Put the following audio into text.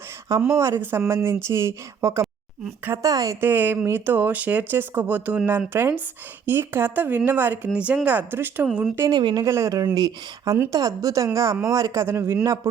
అమ్మవారికి సంబంధించి ఒక కథ అయితే మీతో షేర్ చేసుకోబోతున్నాను ఫ్రెండ్స్. ఈ కథ విన్నవారికి నిజంగా అదృష్టం ఉంటేనే వినగలరండి. అంత అద్భుతంగా అమ్మవారి కథను విన్నప్పుడు.